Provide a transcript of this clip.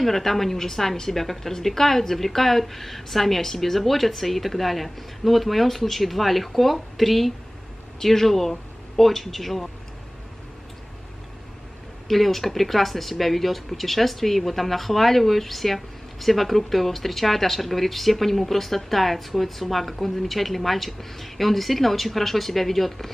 Там они уже сами себя как-то развлекают, завлекают, сами о себе заботятся и так далее. Ну вот в моем случае 2 легко, 3 тяжело, очень тяжело. Леушка прекрасно себя ведет в путешествии, его там нахваливают все, все вокруг, кто его встречает. Ашер говорит, все по нему просто тают, сходят с ума, как он замечательный мальчик. И он действительно очень хорошо себя ведет.